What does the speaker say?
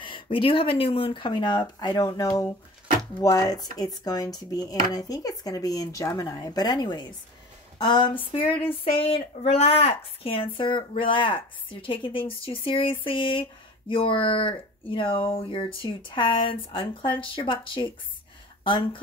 We do have a new moon coming up. I don't know what it's going to be in. I think it's going to be in Gemini. But anyways, Spirit is saying, relax, Cancer, relax. You're taking things too seriously. You're too tense. Unclench your butt cheeks. Unclench.